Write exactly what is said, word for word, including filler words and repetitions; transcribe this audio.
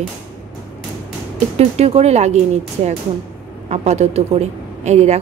একটু একটু করে লাগিয়ে নিচ্ছে এখন আপাতত করে। এই যে দেখো।